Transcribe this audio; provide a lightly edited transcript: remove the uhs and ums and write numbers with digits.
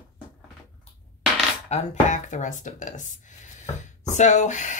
Unpack the rest of this. So